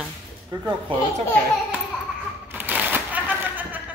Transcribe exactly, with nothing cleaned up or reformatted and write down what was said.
Good girl, Chloe. It's okay.